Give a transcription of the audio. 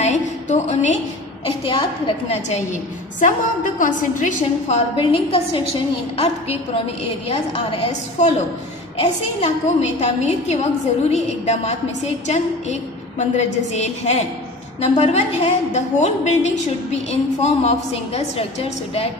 तो उन्हें एहतियात रखना चाहिए। Some of the consideration for building construction in earthquake prone areas are as follow. ऐसे इलाकों में तामीर के वक्त ज़रूरी इकदामात में से चंद एक मंदरजा ज़ैल हैं। नंबर 1 है, the whole building should be in form of single structure so that